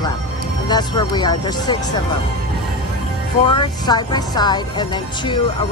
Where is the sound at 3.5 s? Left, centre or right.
Centre.